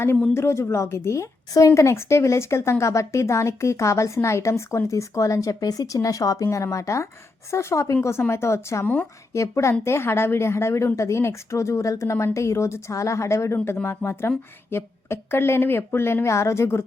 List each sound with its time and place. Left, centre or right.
0.0 s a woman's voice: left